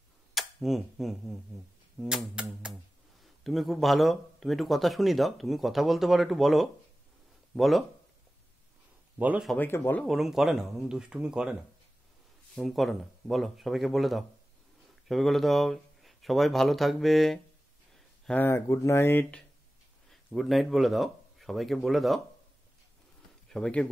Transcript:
হুম হুম হুম হুম হুম হুম হুম। তুমি খুব ভালো, তুমি একটু কথা শুনিয়ে দাও, তুমি কথা বলতে পারো, একটু বলো, বলো বলো, সবাইকে বলো। ওরম করে না, ওরম দুষ্টুমি করে না, ওরম করে না, বলো সবাইকে বলে দাও, সবাই বলে দাও সবাই ভালো থাকবে। হ্যাঁ, good night, good night বলে দাও সবাইকে, বলে দাও সবাইকে।